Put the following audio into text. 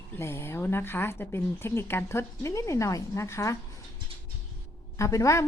แล้วนะคะ จะเป็นเทคนิคการทดนิดๆหน่อยๆนะคะ เอาเป็นว่า